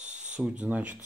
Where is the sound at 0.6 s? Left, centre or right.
Centre.